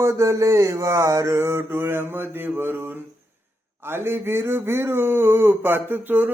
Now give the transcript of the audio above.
मधले वार डोळ्यामध्ये भरून आली फिरू फिरू पात चोरू.